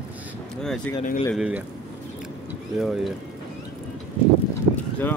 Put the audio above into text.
तो ऐसी करेंगे ले लिया। ये चलो।